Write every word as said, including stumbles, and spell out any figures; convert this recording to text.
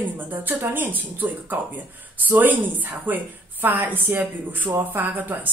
你们的这段恋情做一个告别，所以你才会发一些，比如说发个短。